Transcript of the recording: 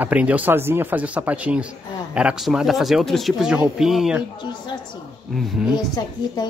Aprendeu sozinha a fazer os sapatinhos. Era acostumada a fazer outros tipos de roupinha. Eu aprendi sozinha. Esse aqui tá.